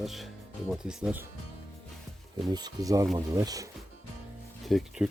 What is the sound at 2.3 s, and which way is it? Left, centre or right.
Speech, centre.